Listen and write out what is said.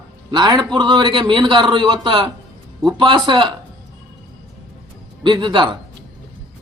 ನಾರಾಯಣಪುರದವರಿಗೆ ಮೀನುಗಾರರು ಇವತ್ತ ಉಪವಾಸ ಬಿದ್ದಿದ್ದಾರೆ.